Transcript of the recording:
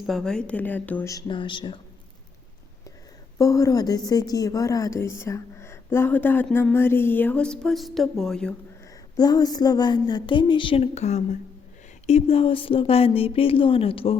Збавителя душ наших. Богородице Діво, радуйся, благодатна Марія, Господь з тобою, благословенна ти між жінками, і благословенний плід лона Твого.